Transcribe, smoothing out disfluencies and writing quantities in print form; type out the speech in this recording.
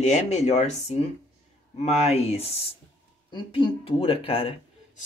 Ele é melhor sim, mas em pintura, cara.